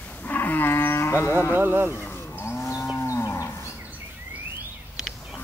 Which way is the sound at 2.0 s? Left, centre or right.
Left.